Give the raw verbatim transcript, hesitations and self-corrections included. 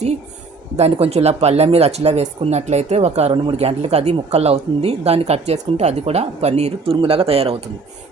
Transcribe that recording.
దాన్ని కొంచెం ఇలా పళ్ళెం మీద అచ్చులా వేసుకున్నట్లయితే ఒక రెండు మూడు గంటలకు అది ముక్కల్లో అవుతుంది. దాన్ని కట్ చేసుకుంటే అది కూడా పన్నీరు తురుములాగా తయారవుతుంది.